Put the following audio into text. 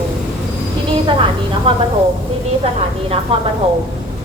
ที่นี่สถานีนครปฐมที่นี่สถานีนครปฐม